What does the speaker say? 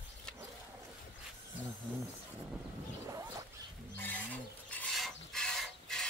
(no speech)